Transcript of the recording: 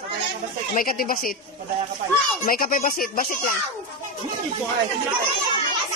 Umay ka ti basit. Umay ka pay basit. Basit lang.